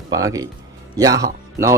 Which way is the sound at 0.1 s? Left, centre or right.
Centre.